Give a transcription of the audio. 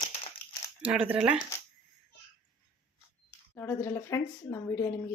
ನೋಡಿದ್ರಲ್ಲ ಫ್ರೆಂಡ್ಸ್, ನಮ್ಮ ವಿಡಿಯೋ ನಿಮಗೆ.